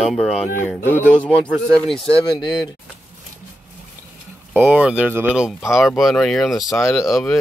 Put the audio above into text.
Number on here. Dude, there was one for 77, dude. Or there's a little power button right here on the side of it.